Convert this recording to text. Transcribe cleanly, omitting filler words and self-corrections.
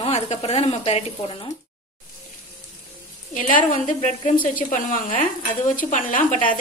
அதுக்கப்புறம் தான் நம்ம பெரட்டி போடணும். எல்லாரும் வந்து பிரெட் க்ரம்ஸ் வச்சு பண்ணுவாங்க, அது வச்சு பண்ணலாம். பட் அது